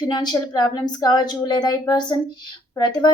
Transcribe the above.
financial problems కావచ్చు, లేదా ఈ పర్సన్ ప్రతి